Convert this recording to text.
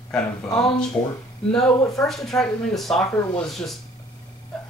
Kind of sport? No, what first attracted me to soccer was just.